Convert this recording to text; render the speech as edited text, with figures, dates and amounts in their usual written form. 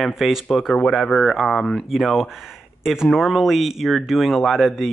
Facebook or whatever, you know, if normally you're doing a lot of the